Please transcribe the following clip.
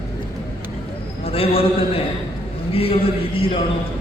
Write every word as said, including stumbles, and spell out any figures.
അതേപോലെ തന്നെ അംഗീകൃത രീതിയിലാണോ?